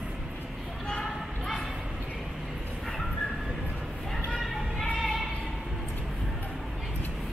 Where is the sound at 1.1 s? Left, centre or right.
Centre.